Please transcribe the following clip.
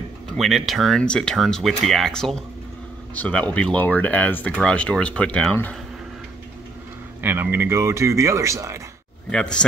When it turns, it turns with the axle. So that will be lowered as the garage door is put down. And I'm gonna go to the other side. I got the